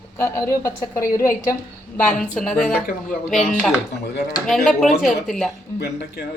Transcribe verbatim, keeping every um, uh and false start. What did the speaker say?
ക- ഒരു പച്ചക്കറി, ഒരു ഐറ്റം ബാലൻസ് ഉണ്ട്. അതേതാ? വെണ്ടയ്ക്ക നമ്മൾ വെണ്ട. ചേർത്താൽ മതി. കാരണം വെണ്ട എപ്പോഴും ചേർത്തില്ല. വെണ്ടയ്ക്ക.